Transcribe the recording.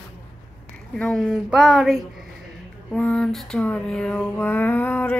Nobody once told me the world.